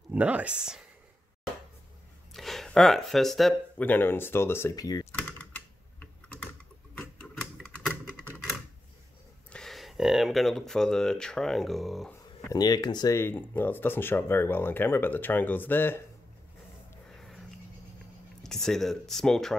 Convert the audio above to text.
Nice. All right, first step, we're going to install the CPU. And we're going to look for the triangle. And you can see, well, it doesn't show up very well on camera, but the triangle's there. You can see the small triangle.